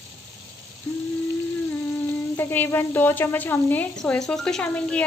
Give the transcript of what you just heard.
तकरीबन 2 चम्मच हमने सोया सॉस को शामिल किया।